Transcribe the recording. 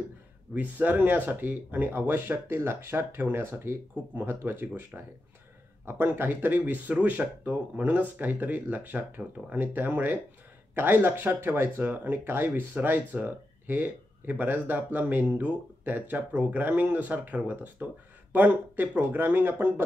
विसरण्यासाठी आणि आवश्यक ते लक्षात ठेवण्यासाठी खूप महत्त्वाची गोष्ट आहे. आपण काहीतरी विसरू शकतो म्हणूनच काहीतरी लक्षात ठेवतो आणि त्यामुळे काय लक्षात ठेवायचं आणि काय विसरायचं हे बऱ्याचदा आपला मेंदू त्याच्या प्रोग्रॅमिंगनुसार ठरवत असतो, पण ते प्रोग्रॅमिंग आपण